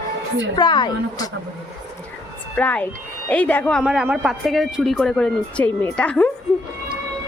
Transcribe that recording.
Sprite. Sprite. এই দেখো, আমার আমার পাত থেকে চুরি করে করে নিচ্ছে এই মেয়েটা।